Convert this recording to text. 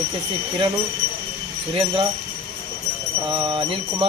వచ్చేసి కిరణ్, సురేంద్ర, అనిల్ కుమార్.